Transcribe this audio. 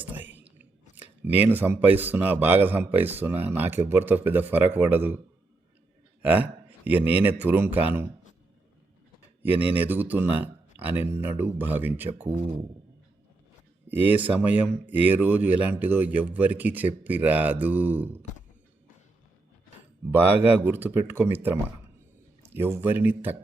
వస్తాయి. నేను సంపాదిస్తున్నా, బాగా సంపాదిస్తున్నా, నాకెవ్వరితో పెద్ద ఫరక్ పడదు, ఇక నేనే తురుం కాను, ఇక నేను ఎదుగుతున్నా అని ఎన్నడూ భావించకు. ఏ సమయం ఏ రోజు ఎలాంటిదో ఎవ్వరికీ చెప్పి రాదు. బాగా గుర్తుపెట్టుకో మిత్రమా, ఎవ్వరిని.